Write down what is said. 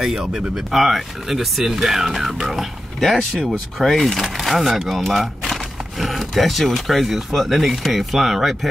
Hey, yo, baby, baby. All right, nigga sitting down now, bro. That shit was crazy. I'm not gonna lie. That shit was crazy as fuck. That nigga came flying right past.